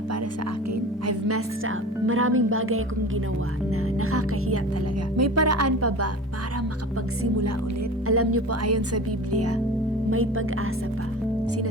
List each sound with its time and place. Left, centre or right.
1.0 s speech: right
4.0 s speech: right
8.0 s speech: right